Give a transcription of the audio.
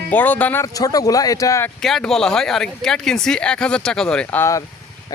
বড় দানার ছোটগুলা, এটা ক্যাট বলা হয়, আর ক্যাট কিনছি 1000 টাকা দরে। আর